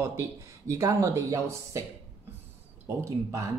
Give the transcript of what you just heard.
啲。而家我哋有食保健品。